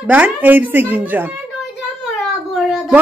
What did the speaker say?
Ben elbise giyineceğim. Ben doyacağım oraya bu arada.